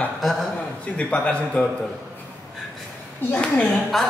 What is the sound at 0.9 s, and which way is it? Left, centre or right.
Speech, centre.